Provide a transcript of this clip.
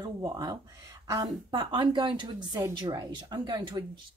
Little while, but I'm going to exaggerate. I'm going to